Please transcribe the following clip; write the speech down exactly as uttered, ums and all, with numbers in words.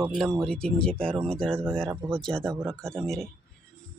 Problem हो रही थी मुझे, पैरों में दर्द वगैरह बहुत ज़्यादा हो रखा था मेरे।